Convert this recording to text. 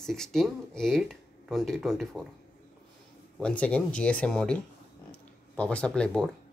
16/8/2024. Once again, GSM module, power supply board.